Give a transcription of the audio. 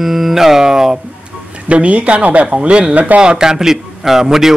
เดี๋ยวนี้การออกแบบของเล่นแล้วก็การผลิตโมเดล